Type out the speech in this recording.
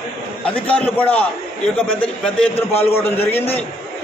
అధికారులు కూడా ఈ యొక్క పెద్ద పెద్ద ఎత్తున పాల్గొనడం జరిగింది.